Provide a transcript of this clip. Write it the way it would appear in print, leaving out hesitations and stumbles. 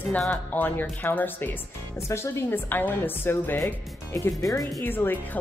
Not on your counter space, especially being this island is so big, it could very easily